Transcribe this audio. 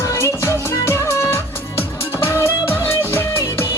হয়েছে সারা। ভালোবাসায়।